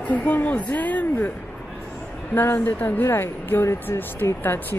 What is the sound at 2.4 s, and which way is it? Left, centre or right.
Speech, left.